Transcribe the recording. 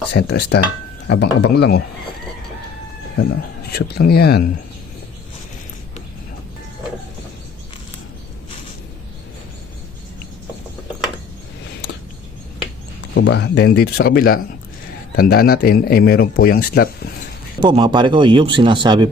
Center stand. Abang-abang lang oh. Yan oh. Shoot lang yan. Diba? Then dito sa kabila, tandaan natin ay meron po yung slot. Po mga pare ko, yung sinasabi.